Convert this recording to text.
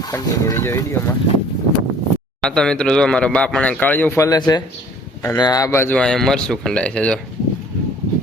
Continue રહેજો વિડીયોમાં. હા તો મિત્રો, જો મારો બાપ મને કાળિયું ફલે છે અને આ બાજુ અહીંયા મરસું ખંડાય છે જો.